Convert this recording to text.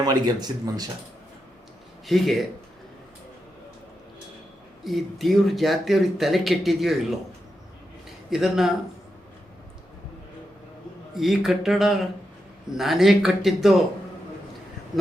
ಮಾಡಿ ಗೆಲ್ಲಿಸಿದ ಮನುಷ್ಯ. ಹೀಗೆ ಈ ದೇವ್ರ ಜಾತಿಯವ್ರಿಗೆ ತಲೆ ಕೆಟ್ಟಿದೆಯೋ ಇಲ್ಲೋ, ಇದನ್ನು ಈ ಕಟ್ಟಡ ನಾನೇ ಕಟ್ಟಿದ್ದೋ.